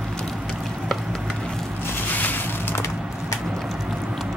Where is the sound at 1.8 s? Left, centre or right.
Left.